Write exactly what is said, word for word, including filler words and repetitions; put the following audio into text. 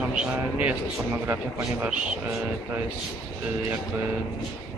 Że nie jest to pornografia, ponieważ y, to jest y, jakby.